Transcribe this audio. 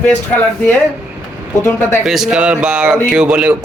Paste colour দিয়ে প্রথমটা paste colour বা কেউ বলে।